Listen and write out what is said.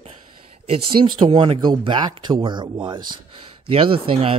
It seems to want to go back to where it was. The other thing I